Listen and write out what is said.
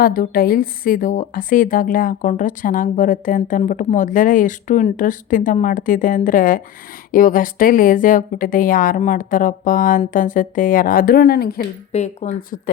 ಅದು ಟೈಲ್ಸ್ ಇದು ಹಸಿ ಇದ್ದಾಗಲೇ ಹಾಕ್ಕೊಂಡ್ರೆ ಚೆನ್ನಾಗಿ ಬರುತ್ತೆ ಅಂತ ಅಂದ್ಬಿಟ್ಟು ಮೊದಲೆಲ್ಲ ಎಷ್ಟು ಇಂಟ್ರೆಸ್ಟಿಂದ ಮಾಡ್ತಿದ್ದೆ ಅಂದರೆ ಇವಾಗ ಅಷ್ಟೇ ಲೇಝಿ ಆಗಿಬಿಟ್ಟಿದೆ. ಯಾರು ಮಾಡ್ತಾರಪ್ಪ ಅಂತ ಅನಿಸುತ್ತೆ, ಯಾರಾದರೂ ನನಗೆ ಹೆಲ್ಪ್ ಬೇಕು ಅನಿಸುತ್ತೆ.